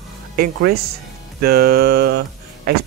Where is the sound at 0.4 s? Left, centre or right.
Right.